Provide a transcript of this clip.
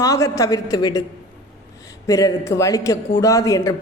தவிர்த்து விடு. பிறருக்கு வலிக்கக்கூடாது என்று.